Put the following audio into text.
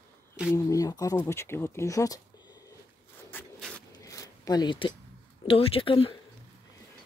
Они у меня в коробочке вот лежат, политы дождиком.